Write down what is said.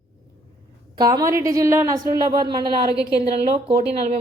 కామారెడ్డి జిల్లా నస్రుల్లాబాద్ మండల ఆరోగ్య కేంద్రంలో 1,43